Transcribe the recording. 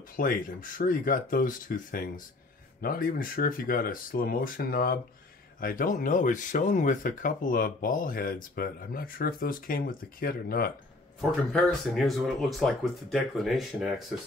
Plate. I'm sure you got those two things. Not even sure if you got a Sloemotion knob. I don't know. It's shown with a couple of ball heads, but I'm not sure if those came with the kit or not. For comparison, here's what it looks like with the declination axis.